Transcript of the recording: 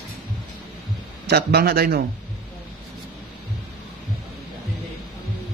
Chat bang na dahil no?